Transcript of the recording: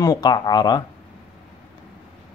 المقعرة.